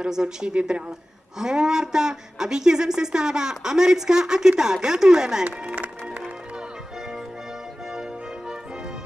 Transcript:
Rozhodčí vybral Howarta a vítězem se stává americká Akita. Gratulujeme!